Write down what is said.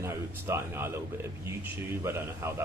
Starting out a little bit of YouTube. I don't know how that